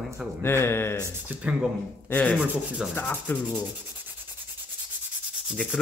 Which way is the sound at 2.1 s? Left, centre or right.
Centre.